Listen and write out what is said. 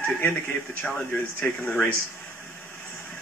To indicate the challenger has taken the race.